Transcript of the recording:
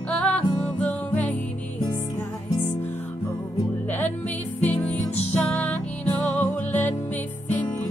Of the rainy skies. Oh, let me feel you shine. Oh, let me feel you.